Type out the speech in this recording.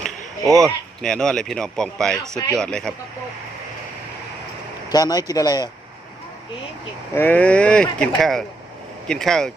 โอ้แน่นอนเลยพี่น้องปองไปสุดยอดเลยครับ จานน้อยกินอะไรอ่ะ เอ้ยกินข้าว กินข้าว